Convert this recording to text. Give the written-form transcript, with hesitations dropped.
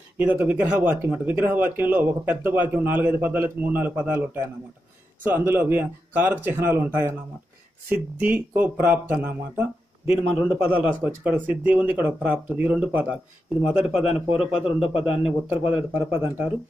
ఇది ఒక విగ్రహ వాక్యం అంటే విగ్రహ వాక్యంలో ఒక పెద్ద వాక్యం 4-5 పదాలు అయితే 3-4 పదాలు ఉంటాయన్నమాట. సో అందులో కారక చిహ్నాలు ఉంటాయన్నమాట. సిద్ధి కో ప్రాప్త్ అన్నమాట. దీన్ని మనం రెండు పదాలు రాసుకోవచ్చు. ఇక్కడ సిద్ధి ఉంది, ఇక్కడ ప్రాప్తి ఉంది. ఈ రెండు పదాలు. ఇది మొదటి పదాన్ని పూర్వపదం, రెండో పదాన్ని ఉత్తర పదం లేదా పరపదం అంటారు.